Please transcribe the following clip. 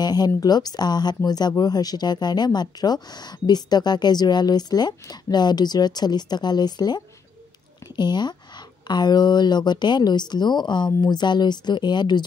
Hand gloves, হাত মোজাবোৰ হৰ্ষিতাৰ কাৰণে মাত্ৰ 20 টকাকৈ যোৰা লৈছিলে, দুযোৰত 40 টকা লৈছিলে এয়া। আৰু লগতে লৈছিলোঁ মোজা লৈছিলোঁ এয়া দুযোৰ।